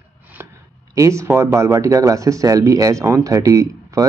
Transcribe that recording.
Age for Balvatika classes shall be as on 31